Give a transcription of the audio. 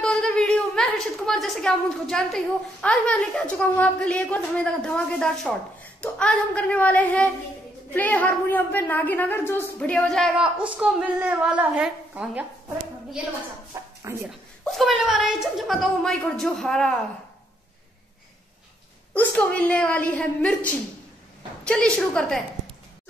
Video. मैं हर्षित कुमार, जैसे कि आप मुझको जानते ही हो, आज मैं लेकर आ चुका हूँ आपके लिए एक और धमाकेदार शॉट। तो आज हम करने वाले हैं प्ले हारमोनियम पे नागिन। अगर जो बढ़िया हो जाएगा उसको मिलने वाला है, कहाँ गया? अरे ये लो। उसको मिलने वाला है चमचमाता हुआ माइक, और जो हारा उसको मिलने वाली है मिर्ची। चलिए शुरू करते हैं।